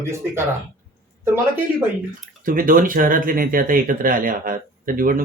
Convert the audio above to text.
मध्यस्थी करा, तर मला केली पाहिजे. तुम्ही दोन शहरातले नेते आता एकत्र आले आहात, तर निवडणूक.